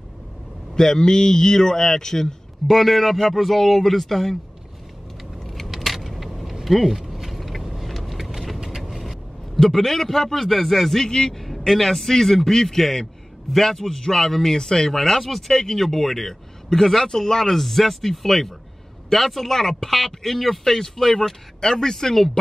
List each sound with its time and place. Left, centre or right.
0.7 s speech: centre
2.7 s a man's voice: centre
5.7 s keys jangling: centre
6.6 s vehicle: centre
9.6 s a man's voice: centre
11.1 s speech: left
11.4 s a man's voice: centre
15.0 s a man's voice: centre
15.5 s a man's voice: centre
20.7 s a man's voice: centre